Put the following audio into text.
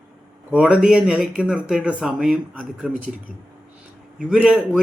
കോടതിയെ നിലയ്ക്ക് നിർത്തേണ്ട സമയം അതിക്രമിച്ചിരിക്കുന്നു. ഇവർ.